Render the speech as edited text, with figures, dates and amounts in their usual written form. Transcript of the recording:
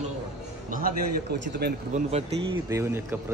మహాదేవుని యొక్క ఉచితమైన కృపను బట్టి, దేవుని యొక్క.